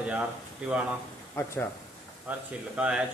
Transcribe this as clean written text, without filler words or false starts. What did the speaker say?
बाजार टिवाना। अच्छा। और छिलका है।